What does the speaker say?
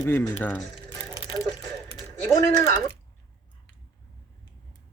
입니다. 산적처럼. 이번에는 아무.